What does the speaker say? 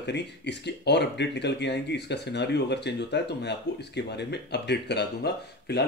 करी, इसकी और अपडेट निकल के आएंगी। इसका सिनारियो अगर चेंज होता है तो मैं आपको इसके बारे में अपडेट करा दूंगा। फिलहाल।